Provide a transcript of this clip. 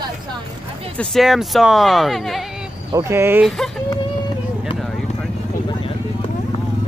It's a Samsung. Okay. Anna, are you trying to hold my hand?